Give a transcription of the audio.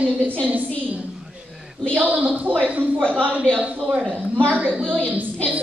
Chattanooga, Tennessee. Leola McCoy from Fort Lauderdale, Florida. Margaret Williams,